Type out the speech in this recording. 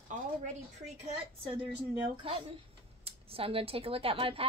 Already pre-cut, so there's no cutting. So I'm going to take a look at my pattern.